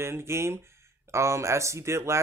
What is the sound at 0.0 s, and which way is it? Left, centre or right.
Speech, right.